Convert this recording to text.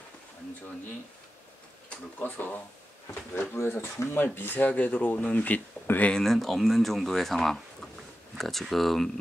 완전히 불을 꺼서 외부에서 정말 미세하게 들어오는 빛 외에는 없는 정도의 상황. 그러니까 지금.